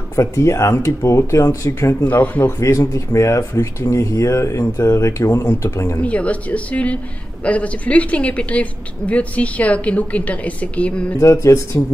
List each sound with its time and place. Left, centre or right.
0.1 s speech: left
2.0 s a woman's voice: left
2.6 s speech: left
6.0 s a woman's voice: centre
11.1 s speech: left